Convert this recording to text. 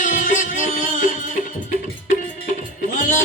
ઓળખાણ. વાલા.